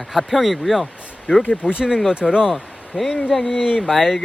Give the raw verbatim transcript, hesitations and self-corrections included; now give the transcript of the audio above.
가평이고요. 이렇게 보시는 것처럼 굉장히 맑은.